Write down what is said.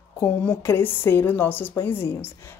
Como crescer os nossos pãezinhos.